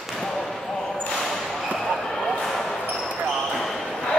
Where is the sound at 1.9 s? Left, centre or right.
Centre.